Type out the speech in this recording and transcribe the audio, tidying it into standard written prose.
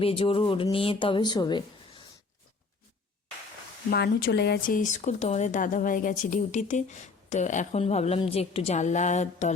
জরুর নিয়ে তবে শোবে। মানু চলে গেছে স্কুল, তোমাদের দাদাভাই গেছে ডিউটিতে। তো এখন ভাবলাম যে একটু জানলা।